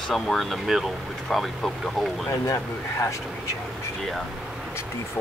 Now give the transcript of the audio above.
Somewhere in the middle, which probably poked a hole in it. And that boot has to be changed. Yeah. It's deformed.